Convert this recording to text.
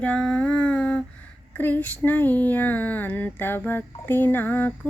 కృష్ణయ్య అంత భక్తి నాకు.